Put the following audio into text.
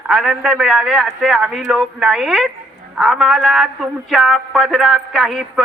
आनंद मिळावे असे आम्ही लोक नाहीत. आम्हाला तुमच्या पदरात काही.